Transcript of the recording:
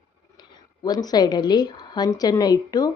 ಒಂದು ಸೈಡಲ್ಲಿ ಹಂಚನ್ನು ಇಟ್ಟು.